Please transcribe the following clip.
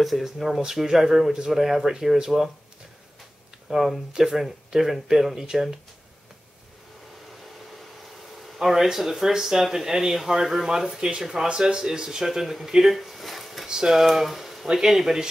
With a normal screwdriver, which is what I have right here as well. Different bit on each end. Alright, so the first step in any hardware modification process is to shut down the computer. So, like anybody